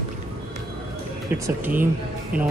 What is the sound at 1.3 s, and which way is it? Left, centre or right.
Speech, centre.